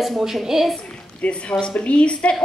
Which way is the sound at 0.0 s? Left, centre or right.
Centre.